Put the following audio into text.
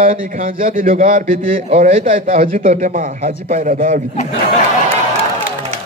کھانجہ دی لوگار بیتی، اور ایتائے تہجدو ٹیمہ حاجی پہرہ دار بیتی۔